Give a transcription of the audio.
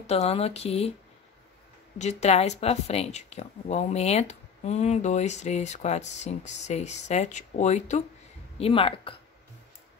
Aqui de trás pra frente, aqui, ó, o aumento, 1, 2, 3, 4, 5, 6, 7, 8 e marca.